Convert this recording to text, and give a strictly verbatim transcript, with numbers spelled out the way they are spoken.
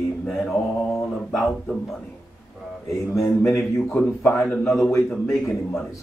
Amen. All about the money. Amen. Many of you couldn't find another way to make any money.